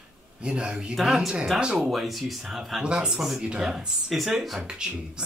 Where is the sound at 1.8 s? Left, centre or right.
Centre.